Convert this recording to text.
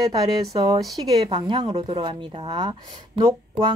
달에서 시계 방향으로 돌아갑니다. 녹광.